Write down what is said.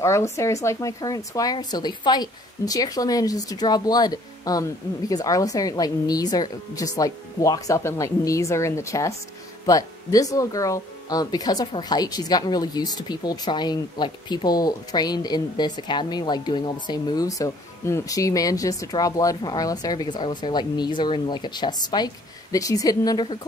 Arlasair is like my current squire, so they fight, and she actually manages to draw blood, because Arlasair, like, knees her, just, like, walks up and, like, knees her in the chest. But this little girl, because of her height, she's gotten really used to people trying, like, people trained in this academy, like, doing all the same moves, so she manages to draw blood from Arlasair because Arlasair, like, knees her in, like, a chest spike that she's hidden under her